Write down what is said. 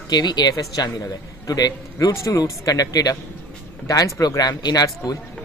KVAFS Chandinagar. Today, Roots to Roots conducted a dance program in our school.